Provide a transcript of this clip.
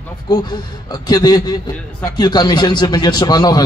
Kiedy za kilka miesięcy będzie trzeba nowe.